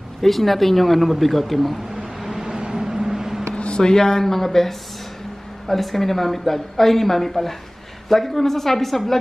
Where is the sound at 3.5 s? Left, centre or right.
Left.